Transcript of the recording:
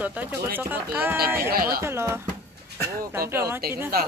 Tao cho con số các cái giờ cho lo. Đánh rồi nó chỉ.